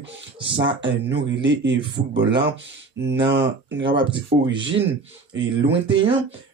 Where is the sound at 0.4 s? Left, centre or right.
Centre.